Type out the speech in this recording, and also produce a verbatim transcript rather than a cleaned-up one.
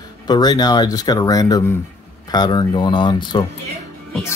But right now I just got a random pattern going on, so let's